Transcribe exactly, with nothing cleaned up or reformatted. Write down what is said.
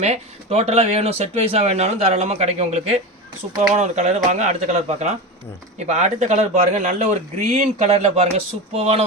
டோட்டலாக வேணும், செட் வைஸாக வேணாலும் தாராளமாக கிடைக்கும் உங்களுக்கு. சூப்பரான ஒரு கலர். வாங்க, அடுத்த கலர் பார்க்கலாம். இப்போ அடுத்த கலர் பாருங்க. நல்ல ஒரு க்ரீன் கலரில் பாருங்க, சூப்பரான.